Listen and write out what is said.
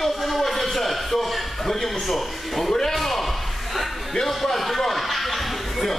Должен его держать. Стоп, Вадим ушел. Унгуряну! Вину бегом. Все.